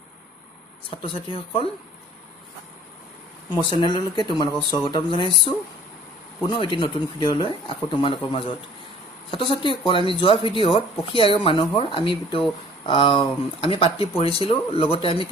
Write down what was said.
ছাত্ৰ ছাত্ৰীসকল, মোৰ চেনেললৈকে তোমালোকক স্বাগতম জনাইছোঁ। পুনৰ এটি নতুন ভিডিঅ'লৈ আকৌ তোমালোকৰ মাজত। ছাত্ৰ ছাত্ৰীসকল, আমি যোৱা ভিডিঅ'ত পক্ষী আৰু মানুহৰ আমি পাঠটি পঢ়িছিলোঁ, লগতে আমি।